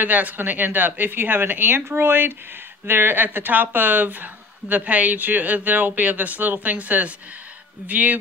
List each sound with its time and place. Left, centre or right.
0.0 s speech: right